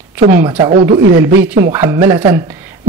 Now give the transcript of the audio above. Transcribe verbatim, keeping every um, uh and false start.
ثم تعود إلى البيت محملة.